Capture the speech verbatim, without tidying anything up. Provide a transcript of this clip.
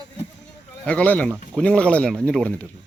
ആ കളയല്ലണ്ണ, കുഞ്ഞുങ്ങളെ കളയല്ലാണ്, ഇങ്ങോട്ട് കുറഞ്ഞിട്ടില്ല.